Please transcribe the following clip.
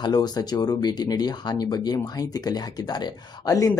ಹಲವು ಸಚಿವರು ಭೇಟಿ ನೀಡಿ ಹಾನಿ ಬಗ್ಗೆ ಮಾಹಿತಿ ಕಲೆ ಹಾಕಿದ್ದಾರೆ. ಅಲ್ಲಿಂದ.